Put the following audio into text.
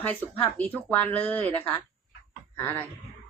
ให้สุขภาพดีทุกวันเลยนะคะ หาอะไร